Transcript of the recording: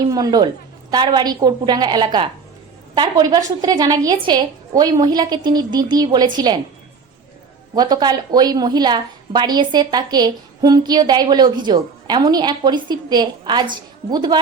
মণ্ডল, তার বাড়ি কর্পুডাঙ্গা এলাকা। তার পরিবার সূত্রে জানা গিয়েছে, ওই মহিলাকে তিনি দিদি বলেছিলেন। গতকাল ওই মহিলা বাড়ি এসে তাকে হুমকিও দেয় বলে অভিযোগ। এমনই এক পরিস্থিতিতে আজ বুধবার।